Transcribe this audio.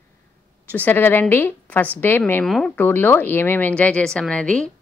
చూసారు కదండి, first day మేము టూర్లో ఏమేమి ఎంజాయ్ చేసామనేది.